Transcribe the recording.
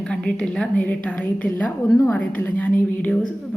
കണ്ടിട്ടില്ല, നേരിട്ട് അറിയത്തില്ല, ഒന്നും അറിയത്തില്ല. ഞാൻ ഈ വീഡിയോസ്.